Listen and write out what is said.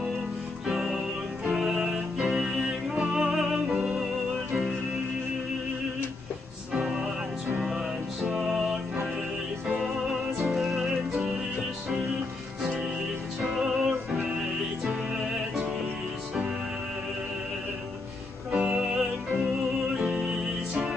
永远平安无虑。山川上为佛前之时，心诚为结之贤，亘古一切。